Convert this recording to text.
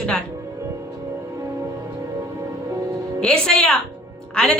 యేసయ్య ఆయన.